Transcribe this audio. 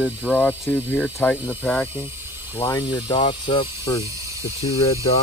The Drawtube here, tighten the packing, line your dots up for the two red dots.